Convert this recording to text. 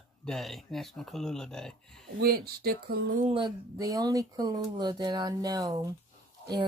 Day, National Cholula Day. Which the Cholula, the only Cholula that I know